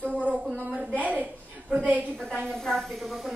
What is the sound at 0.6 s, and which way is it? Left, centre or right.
A woman's voice, right.